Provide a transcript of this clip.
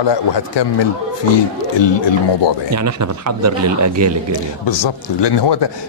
وهتكمل في الموضوع ده يعني. يعني إحنا بنحضر للأجيال الجاية. بالظبط، لأن هو ده.